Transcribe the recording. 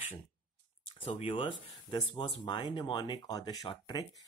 So viewers, this was my mnemonic or the short trick.